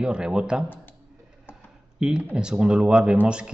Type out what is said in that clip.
Rebota. Y en segundo lugar vemos que